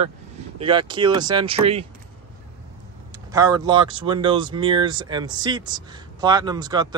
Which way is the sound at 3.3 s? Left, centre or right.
Centre.